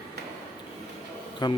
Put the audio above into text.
Kan.